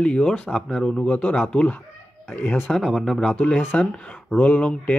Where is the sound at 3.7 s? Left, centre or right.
Left.